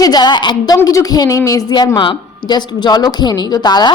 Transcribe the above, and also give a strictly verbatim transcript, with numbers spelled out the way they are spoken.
যারা একদম কিছু খেয়ে নেই, মেজদি আর মা জাস্ট জলও খেয়ে নেই, তো তারা।